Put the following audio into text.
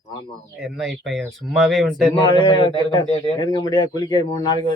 ஆமா. என்ன இப்ப சும்மாவே வந்துட்டு சும்மாவே நெருங்க முடியாது. நெருங்க முடியாது. குளிக்க 3 நாளைக்கு.